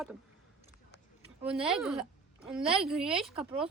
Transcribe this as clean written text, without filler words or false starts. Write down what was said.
Вона як гречка просто.